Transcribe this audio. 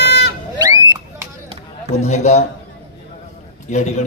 पुन्हा एकदा या ठिकाणी.